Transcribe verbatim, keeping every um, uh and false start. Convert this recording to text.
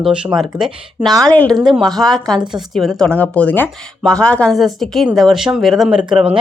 சந்தோஷமாக இருக்குது. நாளையிலிருந்து மகா கந்த சஷ்டி வந்து தொடங்க போகுதுங்க. மகா கந்த சஷ்டிக்கு இந்த வருஷம் விரதம் இருக்கிறவங்க.